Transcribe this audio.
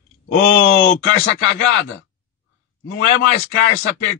Ô, carça cagada, não é mais carça.